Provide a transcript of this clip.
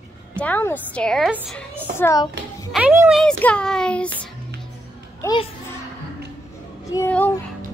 Down the stairs. So, anyways, guys, if you